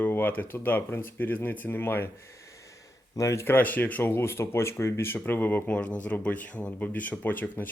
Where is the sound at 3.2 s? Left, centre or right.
Left.